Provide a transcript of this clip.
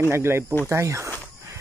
Nag-live po tayo.